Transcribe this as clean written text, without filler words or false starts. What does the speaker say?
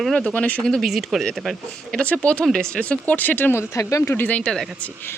দোকানে এসে কিন্তু ভিজিট করে যেতে পারেন। এটা হচ্ছে প্রথম ড্রেসটা, এটা হচ্ছে কোট সেটের মধ্যে থাকবে। আমি একটু ডিজাইনটা দেখাচ্ছি।